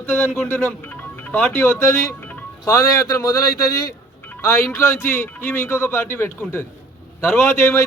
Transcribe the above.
వస్తుంది అనుకుంటున్నాం. పార్టీ వస్తుంది, పాదయాత్ర మొదలవుతుంది, ఆ ఇంట్లోంచి ఈమె ఇంకొక పార్టీ పెట్టుకుంటుంది. తర్వాత ఏమైతుంది?